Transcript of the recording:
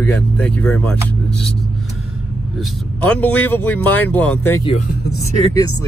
Again, thank you very much. It's just unbelievably mind blown. Thank you. Seriously.